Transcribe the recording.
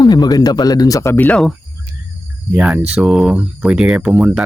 May maganda pala dun sa kabila oh. Yan, so pwede kayo pumunta.